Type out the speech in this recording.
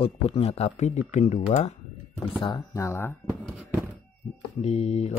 Outputnya, tapi di pin 2 bisa nyala, di